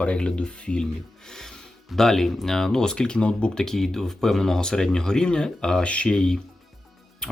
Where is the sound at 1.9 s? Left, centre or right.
Centre.